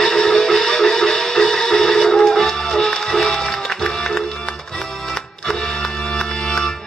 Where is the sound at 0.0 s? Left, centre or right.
Centre.